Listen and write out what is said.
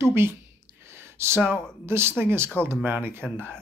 Doobie. So this thing is called the Maniken.